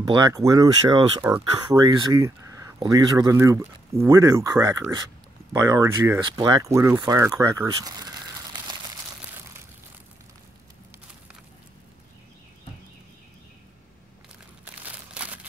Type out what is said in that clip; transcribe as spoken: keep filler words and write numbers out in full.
Black Widow shells are crazy. Well, these are the new Widow Crackers by R G S. Black Widow Firecrackers.